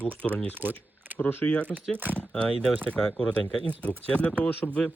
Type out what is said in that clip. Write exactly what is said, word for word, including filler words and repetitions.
Двохсторонній скотч хорошої якості. Е, Йде ось така коротенька інструкція для того, щоб ви